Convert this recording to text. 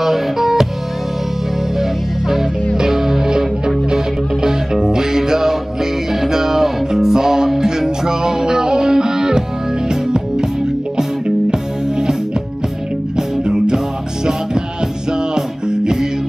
We don't need no thought control. No dark sarcasm in.